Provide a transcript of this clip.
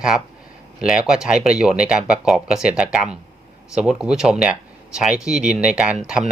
ครับ แล้วก็ใช้ประโยชน์ในการประกอบเกษตรกรรม สมมติคุณผู้ชมเนี่ยใช้ที่ดินในการทำ